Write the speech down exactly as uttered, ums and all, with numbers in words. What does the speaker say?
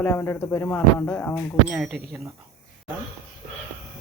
അവന്റെ അടുത്ത് പെരുമാറുന്നുണ്ട്. അവൻ കുഞ്ഞായിട്ടിരിക്കുന്നു.